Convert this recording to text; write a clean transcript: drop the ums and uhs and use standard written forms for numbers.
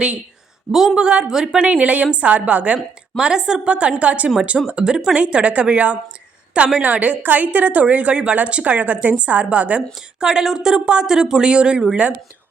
பூம்புகார் விற்பனை நிலையம் சார்பாக மரசிற்ப கண்காட்சி மற்றும் விற்பனை தொடக்க விழா. தமிழ்நாடு கைத்தறி தொழில்கள் வளர்ச்சிக் கழகத்தின் சார்பாக கடலூர் திருப்பாத்திருப்புலியூரில் உள்ள